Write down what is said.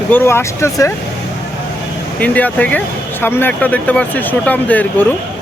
গরু আসতেছে ইন্ডিয়া থেকে। সামনে একটা দেখতে পাচ্ছি সুটামদের গরু।